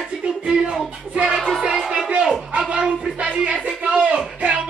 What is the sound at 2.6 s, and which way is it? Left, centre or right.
Speech, right.